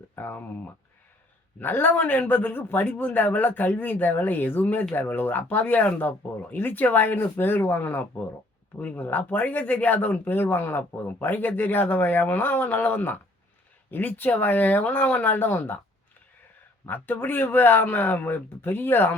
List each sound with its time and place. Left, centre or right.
0.2 s speech: left
16.8 s speech: left